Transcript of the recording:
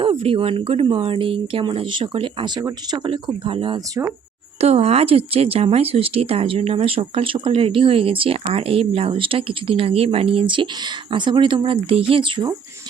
Everyone, good morning. কেমন আছো সকলে? আশা করছি সকলে খুব ভালো আছো। তো আজ হচ্ছে জামাই ষষ্ঠী, তার জন্য আমরা সকাল সকাল রেডি হয়ে গেছি। আর এই ব্লাউজটা কিছুদিন আগেই বানিয়েছি, আশা করি তোমরা দেখেছো।